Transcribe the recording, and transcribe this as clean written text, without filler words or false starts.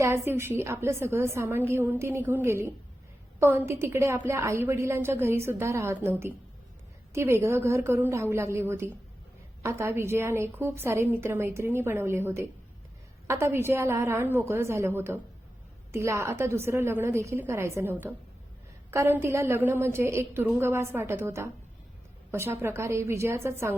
त्याच दिवशी आपलं सगळं सामान घेऊन ती निघून गेली. पण ती तिकडे आपल्या आई वडिलांच्या घरी सुद्धा राहत नव्हती. ती वेगळं घर करून राहू लागली होती. आता विजयाने खूप सारे मित्रमैत्रिणी बनवले होते. आता विजयाला रान मोकळं झालं होतं. तिला आता दुसरं लग्न देखील करायचं नव्हतं, कारण तिला लग्न म्हणजे एक तुरुंगवास वाटत होता. अशा प्रकारे विजयाचा चांगला.